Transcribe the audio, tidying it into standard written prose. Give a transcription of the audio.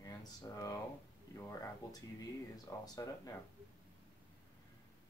And so your Apple TV is all set up now.